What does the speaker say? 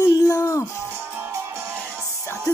In love.